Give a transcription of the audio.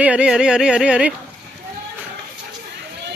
अरे अरे अरे अरे अरे।